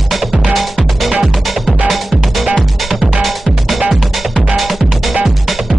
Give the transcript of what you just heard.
(no speech)